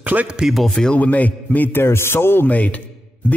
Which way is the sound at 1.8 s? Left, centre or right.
Left.